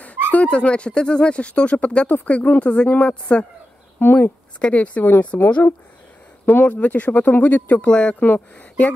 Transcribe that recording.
Что это значит? Это значит, что уже подготовкой грунта заниматься мы, скорее всего, не сможем. Но, может быть, еще потом будет теплое окно. Я